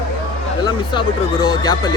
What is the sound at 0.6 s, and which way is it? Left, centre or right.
Speech, centre.